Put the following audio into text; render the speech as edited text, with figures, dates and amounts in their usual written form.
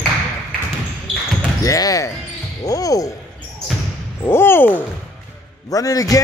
Yeah. Oh. Oh. Run it again.